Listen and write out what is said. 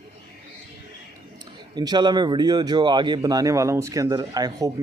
इंशाल्लाह मैं वीडियो जो आगे बनाने वाला हूँ उसके अंदर I hope.